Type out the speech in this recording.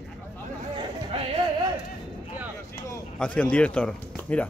Acción director, mira.